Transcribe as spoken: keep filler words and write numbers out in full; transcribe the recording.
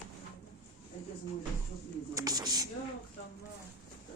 Herkesin hocası çok iyi diyor. Yok, sanmam.